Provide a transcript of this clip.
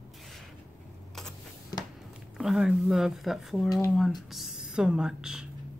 I love that floral one so much.